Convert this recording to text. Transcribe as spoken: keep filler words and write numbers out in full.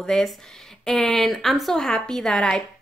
This, and I'm so happy that I